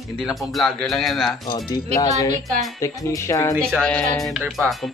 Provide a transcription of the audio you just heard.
Hindi lang pang vlogger lang yan ha. Oh, di vlogger, Mechanic, technician, Technician, and computer pa.